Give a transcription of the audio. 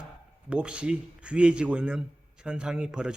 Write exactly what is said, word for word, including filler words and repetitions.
몹시 귀해지고 있는 현상이 벌어지고.